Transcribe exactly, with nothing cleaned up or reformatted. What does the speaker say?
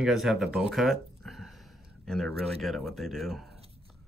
You guys have the bow cut, and they're really good at what they do.